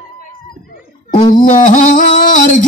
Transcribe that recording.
Wallah.